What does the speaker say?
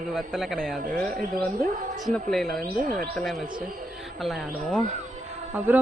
இது வெத்தலை கிடையாது. இது வந்து சின்ன பிள்ளையில வந்து வெத்தலை வச்சு விளையாடுவோம். அப்புறம்.